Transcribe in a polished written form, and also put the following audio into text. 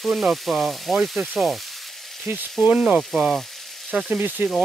Spoon of oyster sauce, teaspoon of sesame seed oil.